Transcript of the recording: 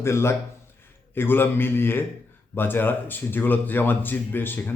1.5 লাখ, এগুলা মিলিয়ে বা যারা যেগুলো জামাত জিতবে সেখানে।